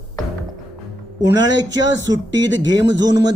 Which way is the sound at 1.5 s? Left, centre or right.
Right.